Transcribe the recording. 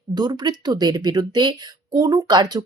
দুর্বৃত্তদের বিরুদ্ধে কোনো কার্য।